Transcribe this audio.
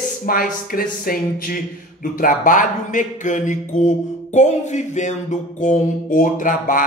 Mais crescente do trabalho mecânico convivendo com o trabalho.